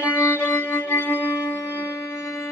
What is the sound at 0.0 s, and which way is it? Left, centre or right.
Music, left.